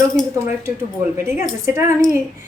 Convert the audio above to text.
কিন্তু তোমরা একটু একটু বলবে, ঠিক আছে? সেটা আমি।